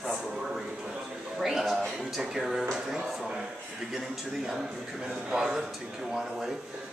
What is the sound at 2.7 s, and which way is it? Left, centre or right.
Speech, centre.